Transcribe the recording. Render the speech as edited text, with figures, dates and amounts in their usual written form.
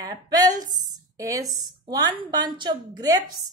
Apples, S. One bunch of grapes.